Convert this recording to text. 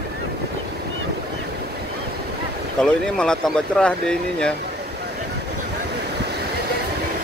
Kalau ini malah tambah cerah deh ininya.